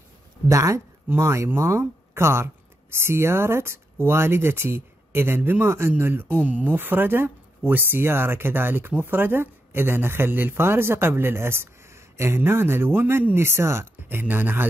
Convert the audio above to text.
بعد my mom car، سيارة والدتي. إذا بما أن الأم مفردة والسيارة كذلك مفردة، إذا نخلي الفارزة قبل ال s. هنا ال women نساء، هنا.